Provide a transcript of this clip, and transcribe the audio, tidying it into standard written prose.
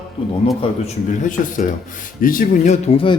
또 넉넉하게 준비를 해주셨어요. 이 집은요, 동산에.